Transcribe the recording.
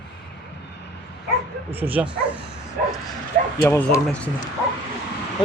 Uçuracağım. Yavuzlarım hepsini.